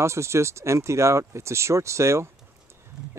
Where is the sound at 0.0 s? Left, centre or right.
Right.